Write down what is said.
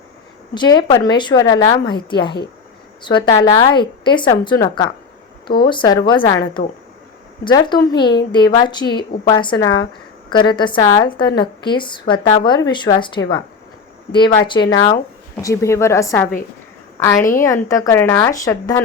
जे परमेश्वराला माहिती आहे. स्वतःला एकटे समजू नका, तो सर्व जाणतो. जर तुम्ही देवाची उपासना करत असाल तर नक्कीच स्वतःवर विश्वास ठेवा. देवाचे नाव जिभेवर असावे आणि अंतःकरणात श्रद्धा.